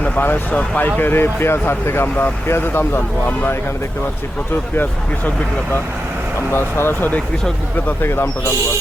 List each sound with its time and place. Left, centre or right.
0.0 s speech: left
6.5 s speech: left
8.0 s speech: left